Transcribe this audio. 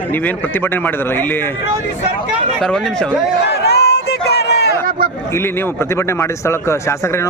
ನೀವೇನು ಪ್ರತಿಭಟನೆ ಮಾಡಿದ್ರಲ್ಲ ಇಲ್ಲಿ ಸರ್, ಒಂದು ನಿಮಿಷ, ಒಂದು ನಿಮಿಷ. ಇಲ್ಲಿ ನೀವು ಪ್ರತಿಭಟನೆ ಮಾಡಿದ ಸ್ಥಳಕ್ಕೆ ಶಾಸಕರೇನೋ.